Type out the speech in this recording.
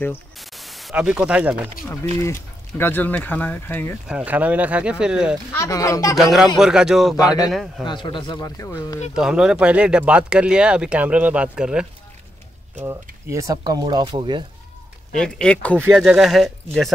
अभी कोथाय जाবেन? अभी गाजल में खाना खाएंगे। हाँ, खाना वाना खा के फिर गंगारामपुर का जो गार्डन है, हाँ, छोटा सा पार्क है वो। तो हम लोगों ने पहले बात कर लिया है, अभी कैमरे में बात कर रहे हैं। तो ये सब का मूड ऑफ हो गया। एक खुफिया जगह है जैसा।